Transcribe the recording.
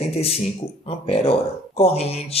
75 ampere-hora. Corrente.